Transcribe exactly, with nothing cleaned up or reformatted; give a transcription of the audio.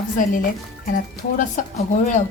झालेले आहेत. त्यांना थोडंसं अगोळ.